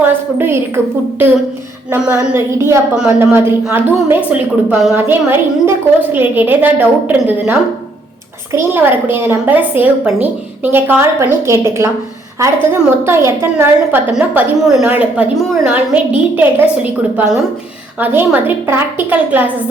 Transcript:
ஃபுட்டும் இருக்குது. புட்டு, நம்ம அந்த இடியாப்பம் அந்த மாதிரி அதுவுமே சொல்லி கொடுப்பாங்க. அதே மாதிரி இந்த கோர்ஸ் ரிலேட்டட் ஏதாவது டவுட் இருந்ததுன்னா ஸ்க்ரீனில் வரக்கூடிய இந்த நம்பரை சேவ் பண்ணி நீங்கள் கால் பண்ணி கேட்டுக்கலாம். அடுத்தது மொத்தம் எத்தனை நாள்னு பார்த்தோம்னா 13 நாள். 13 நாளுமே டீட்டெயில்டாக சொல்லி கொடுப்பாங்க. அதே மாதிரி ப்ராக்டிக்கல் கிளாஸஸ்.